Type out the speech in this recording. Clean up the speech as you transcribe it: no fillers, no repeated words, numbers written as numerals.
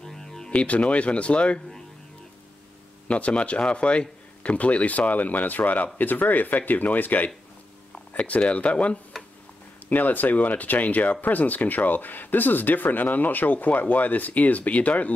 Heaps of noise when it's low, not so much at halfway, completely silent when it's right up. It's a very effective noise gate. Exit out of that one. Now let's say we wanted to change our presence control. This is different, and I'm not sure quite why this is, but you don't